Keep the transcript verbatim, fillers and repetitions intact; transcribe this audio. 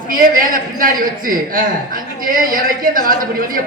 அப்படியே வேனை பின்னாடி வச்சு ஆ. அங்கிட்டே இறக்கி அந்த வாசப்படி வழியா.